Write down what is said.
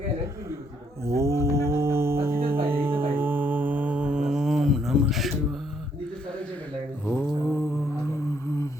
ओम नमः शिवाय। ओम।